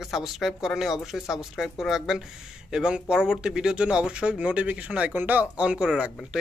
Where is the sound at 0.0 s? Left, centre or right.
Centre; by 5.5 s right.